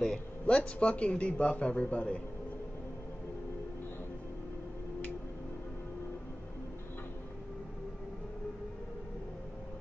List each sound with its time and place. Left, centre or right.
0.0 s speech: centre